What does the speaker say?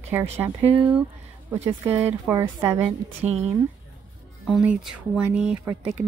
Care shampoo, which is good for 17. Only 20 for thickening.